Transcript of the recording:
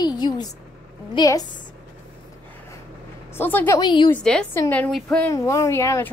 Use this. So it's like that we use this, and then we put in one of the animatronics.